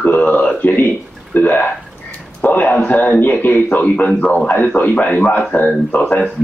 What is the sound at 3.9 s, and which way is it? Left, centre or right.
A man's voice, left.